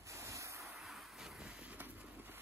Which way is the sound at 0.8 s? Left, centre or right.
Centre.